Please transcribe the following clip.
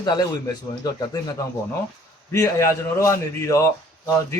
တာလေးဝယ်မယ်ဆိုရင်တော့1သိန်း2000ပေါ့နော်။ဒီအရာကျွန်တော်တို့ကနေပြီးတော့ဒီ